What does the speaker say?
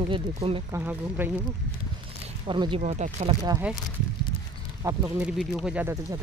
देखो मैं कहाँ घूम रही हूँ और मुझे बहुत अच्छा लग रहा है। आप लोग मेरी वीडियो को ज़्यादा से ज़्यादा।